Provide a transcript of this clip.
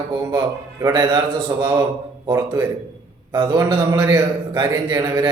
പോകുമ്പോൾ ഇവരുടെ യഥാർത്ഥ സ്വഭാവം പുറത്തു വരും. അപ്പം അതുകൊണ്ട് നമ്മളൊരു കാര്യം ചെയ്യണം, ഇവരെ.